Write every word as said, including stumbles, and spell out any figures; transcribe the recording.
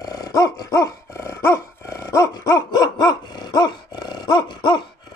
(no speech)